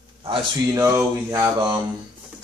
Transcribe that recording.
As we know, we have.